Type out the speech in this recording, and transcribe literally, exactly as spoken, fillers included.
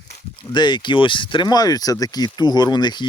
Деякі ось тримаються, такий тугор у них є.